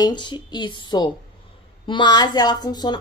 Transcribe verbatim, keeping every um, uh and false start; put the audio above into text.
Isso. Mas ela funciona.